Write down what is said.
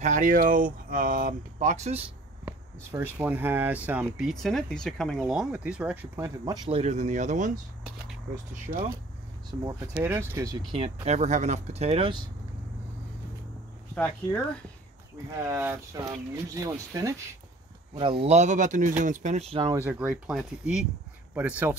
Patio boxes. This first one has some beets in it. These are coming along, but these were actually planted much later than the other ones. Goes to show. Some more potatoes, because you can't ever have enough potatoes. Back here, we have some New Zealand spinach. What I love about the New Zealand spinach is not only is it a great plant to eat, but it's self